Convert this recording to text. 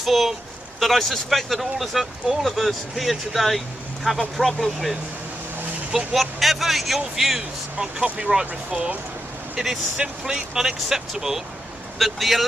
Reform that I suspect that all of us here today have a problem with. But whatever your views on copyright reform, it is simply unacceptable that the